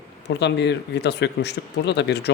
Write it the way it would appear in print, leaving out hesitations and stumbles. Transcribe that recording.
Buradan bir vida sökmüştük. Burada da bir